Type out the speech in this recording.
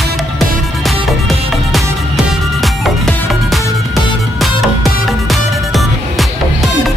(no speech)